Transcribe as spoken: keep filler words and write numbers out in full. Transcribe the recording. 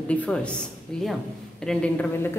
Differs இல்லையா? ரெண்டு இன்டர்வெல்லுக்கு.